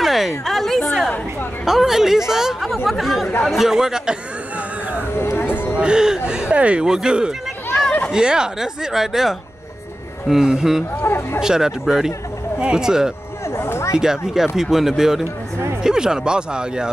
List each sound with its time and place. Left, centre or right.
0.0 s a sound: centre
1.7 s speech: centre
5.1 s a sound: left
5.8 s speech: centre
11.0 s speech: left
11.4 s speech: centre
13.6 s speech: left
13.9 s speech: centre